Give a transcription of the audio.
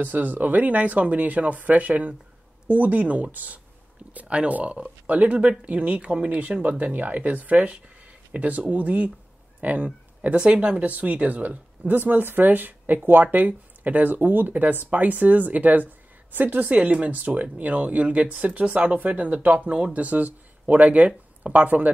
This is a very nice combination of fresh and oudi notes. I know, a little bit unique combination, but then yeah, it is fresh, it is oudi, and at the same time it is sweet as well. This smells fresh, aquatic, it has oud, it has spices, it has citrusy elements to it. You know, you'll get citrus out of it, and the top note, this is what I get. Apart from that,